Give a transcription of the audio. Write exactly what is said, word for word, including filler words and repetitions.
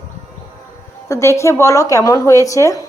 তো দেখে বলো কেমন হয়েছে।